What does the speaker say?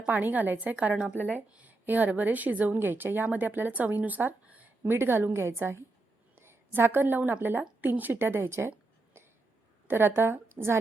पाणी घालायचं आहे, कारण आपल्याला हे हरभरे शिजवून घ्यायचे आहे. यामध्ये आपल्याला चवीनुसार मीठ घालून घ्यायचं आहे. झाकण लावून आपल्याला 3 शिट्ट्या द्यायच्या आहेत. तर आता झाले.